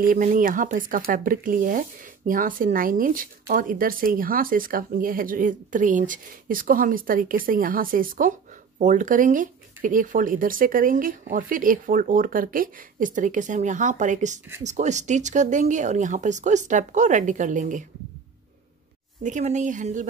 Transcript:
लिए मैंने यहाँ पर इसका फैब्रिक लिया है, यहाँ से 9 इंच और इधर से यहाँ से इसका यह है जो 3 इंच। इसको हम इस तरीके से यहाँ से इसको फोल्ड करेंगे, फिर एक फोल्ड इधर से करेंगे और फिर एक फोल्ड और करके इस तरीके से हम यहाँ पर एक इसको स्टिच कर देंगे और यहाँ पर इसको स्ट्रैप को रेडी कर लेंगे। देखिए मैंने ये हैंडल।